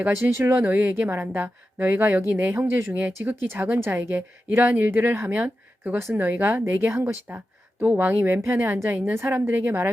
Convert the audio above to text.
내가 진실로 너희에게 말한다. 너희가 여기 내 형제 중에 지극히 작은 자에게 이러한 일들을 하면 그것은 너희가 내게 한 것이다. 또 왕이 왼편에 앉아 있는 사람들에게 말할.